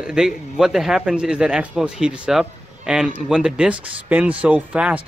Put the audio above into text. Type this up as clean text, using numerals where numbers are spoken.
What happens is that Xbox heats up, and when the disc spins so fast,